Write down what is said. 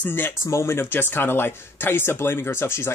Next moment of just kind of like Taissa blaming herself. She's like,